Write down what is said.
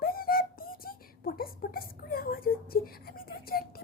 Rap দিয়েছি, potash potash করে আওয়াজ হচ্ছে। আমি দু চারটে।